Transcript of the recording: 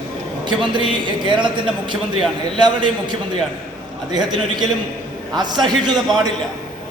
മുഖ്യമന്ത്രി കേരളത്തിന്റെ മുഖ്യമന്ത്രിയാണ്, എല്ലാവരുടെയും മുഖ്യമന്ത്രിയാണ്. അദ്ദേഹത്തിനൊരിക്കലും അസഹിഷ്ണുത പാടില്ല.